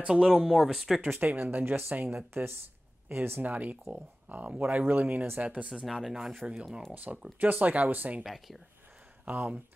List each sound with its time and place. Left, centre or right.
0.1 s speech: centre
1.2 s speech: right
3.4 s speech: right
5.4 s speech: right
6.0 s speech: centre
7.3 s speech: right
8.2 s speech: centre
9.2 s speech: right